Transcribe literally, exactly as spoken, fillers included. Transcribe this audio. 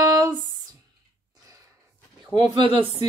Ich hoffe, dass